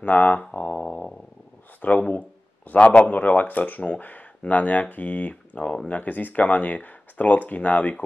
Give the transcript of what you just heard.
Na streľbu zábavno-relaxačnú, na nejaké získavanie streleckých návykov.